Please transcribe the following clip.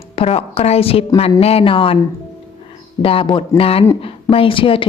เพราะใกล้ชิดมันแน่นอน ดาบสนั้นไม่เชื่อถือ